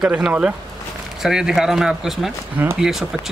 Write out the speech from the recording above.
क्या देखने वाले हैं? सर ये दिखा रहा हूँ मैं आपको इसमें, ये 125।